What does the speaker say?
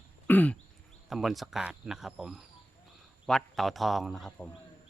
ตำบลสกาดนะครับผม วัดเต่าทองนะครับผม